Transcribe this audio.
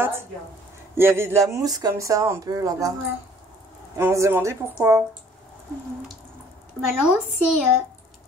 Il y avait de la mousse comme ça, un peu là-bas. Ouais. Et on se demandait pourquoi. Bah non, c'est.